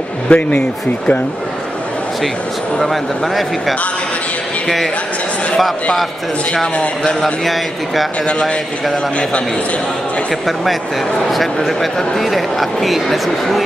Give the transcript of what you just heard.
Benefica. Sì, sicuramente benefica, che fa parte, diciamo, della mia etica e della etica della mia famiglia e che permette, sempre ripeto a dire, a chi ne usufruisce.